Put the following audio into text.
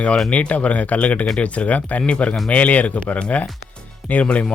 அவ்வளோ நீட்டாக பாருங்கள் கல் கட்டி கட்டி வச்சுருக்கேன். தண்ணி பாருங்கள் மேலேயே இருக்குது பாருங்கள். நீர்மூழ்கி.